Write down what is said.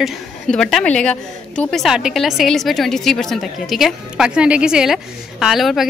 दुपट्टा मिलेगा। 2 piece article है, cell इस पर 23% तक है, ठीक है। पाकिस्तान डे की सेल है, ऑल ओवर।